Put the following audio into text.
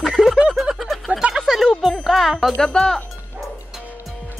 Ba't nakasalubong ka? O, Gabo.